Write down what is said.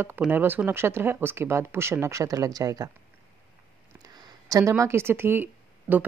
पुनर्वसु नक्षत्र है, उसके बाद पुष्य नक्षत्र लग जाएगा। चंद्रमा की स्थिति दोपहर।